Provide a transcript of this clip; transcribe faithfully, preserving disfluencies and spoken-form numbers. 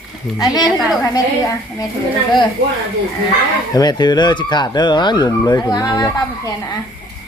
ให้แม่ถือลูกให้แม่ถืออ่ะให้แม่ถือเด้อ ให้แม่ถือเลยสิขาดเด้ออ๋อหยุ่มเลยคุณ เอามาป้าผูกแขนนะอ่ะ